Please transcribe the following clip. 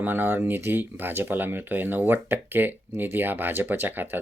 प्रमाणावर निधी भाजपला मिळतो आहे. 90% निधी हा भाजपच्या खात्यात.